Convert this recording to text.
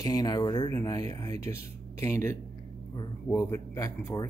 Cane I ordered, and I just caned it or wove it back and forth.